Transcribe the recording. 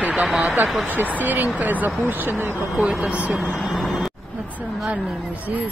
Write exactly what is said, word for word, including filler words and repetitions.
Дома. А так вообще серенькое, запущенное какое-то все. Национальный музей.